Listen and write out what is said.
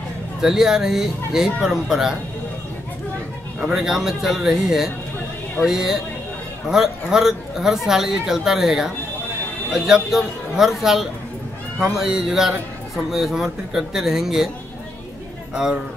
चली आ रही यही परंपरा हमारे गांव में चल रही है और ये हर हर हर साल ये चलता रहेगा और जब तक हर साल हम ये जुगाड़ समर्पित करते रहेंगे। और।